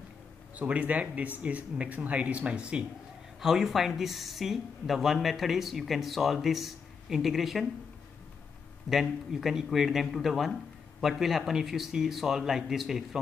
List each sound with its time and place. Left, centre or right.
0.6 s speech: right
3.3 s speech: centre
8.8 s speech: centre